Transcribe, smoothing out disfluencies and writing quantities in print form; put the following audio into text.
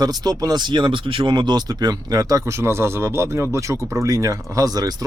Старт-стоп у нас є на безключовому доступі. Також у нас газове обладнання, от блочок управління, газ зареєстрований.